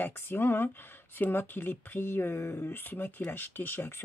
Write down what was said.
Action, hein. C'est moi qui l'ai pris, c'est moi qui l'ai acheté chez Action.